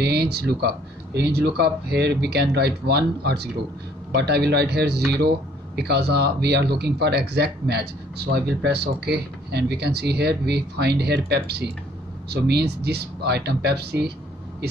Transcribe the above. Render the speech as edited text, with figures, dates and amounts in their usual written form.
Range lookup. Range lookup, here we can write 1 or 0, but I will write here 0 because we are looking for exact match. So I will press OK, and we can see here we find here Pepsi. So means this item Pepsi is